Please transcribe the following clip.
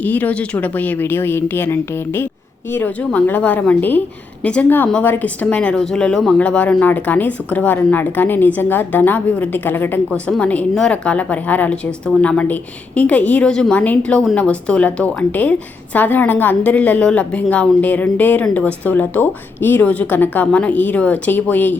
ఈరోజు చూడబోయే వీడియో ఏంటి అని అంటే అండి, ఈరోజు మంగళవారం అండి. నిజంగా అమ్మవారికి ఇష్టమైన రోజులలో మంగళవారం నాడు కానీ శుక్రవారం నాడు కానీ నిజంగా ధనాభివృద్ధి కలగటం కోసం మనం ఎన్నో రకాల పరిహారాలు చేస్తూ ఉన్నామండి. ఇంకా ఈరోజు మన ఇంట్లో ఉన్న వస్తువులతో, అంటే సాధారణంగా అందరిళ్లలో లభ్యంగా ఉండే రెండే రెండు వస్తువులతో ఈరోజు కనుక మనం చేయబోయే